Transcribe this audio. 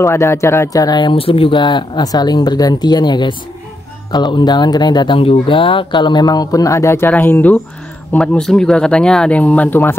Kalau ada acara-acara yang muslim juga saling bergantian ya guys. Kalau undangan katanya datang juga. Kalau memang pun ada acara Hindu, umat muslim juga katanya ada yang membantu masak.